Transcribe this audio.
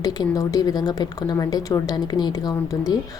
కింద ఒకటి ఈ విధంగా పెట్టుకున్నామంటే చూడడానికి నీట్గా ఉంటుంది.